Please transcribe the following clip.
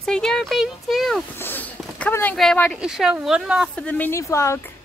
So you're a baby too. Come on then, Gray, why don't you show one more for the mini vlog?